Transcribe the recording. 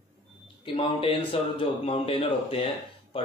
कि माउंटेन्स और जो माउंटेनर होते हैं।